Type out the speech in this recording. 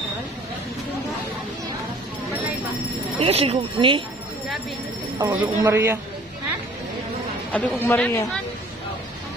Ini si ni? Oh, abi kong Maria. Ha? Abi kong Maria.